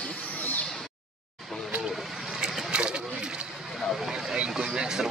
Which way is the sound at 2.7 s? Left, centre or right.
Right.